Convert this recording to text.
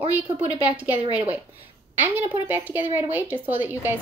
Or you could put it back together right away. I'm going to put it back together right away just so that you guys